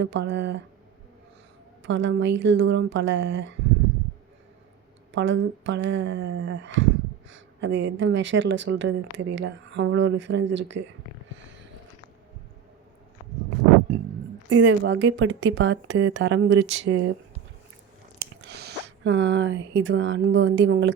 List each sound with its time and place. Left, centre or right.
0.0 s speech: right
1.9 s speech: right
5.1 s speech: right
14.5 s speech: right
18.2 s speech: right